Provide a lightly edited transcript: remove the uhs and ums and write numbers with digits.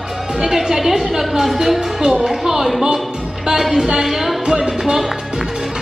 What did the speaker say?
In the traditional costume Của Hồi Môn by designer Huỳnh Thuấn.